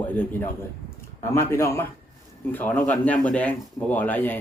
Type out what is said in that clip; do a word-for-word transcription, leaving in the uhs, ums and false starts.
วยเลยพี่น้องเลยเอามาพี่น้องมากินข้าวนำกันยามมื้อแดงบ่บ่หลายใหญ่.